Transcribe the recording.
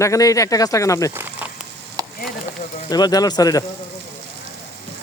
এখানে এটা একটা গাছ লাগান আপনি। এবার দেলোর স্যার এটা।